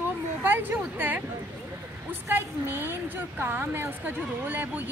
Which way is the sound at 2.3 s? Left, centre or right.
Right.